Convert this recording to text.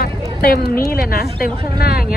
เต็มนี่เลยนะ เต็มข้างหน้าอย่างเงี้ย